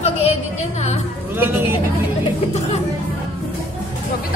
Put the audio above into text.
Mag-edit yan ah. Wala nang edit. Grabe.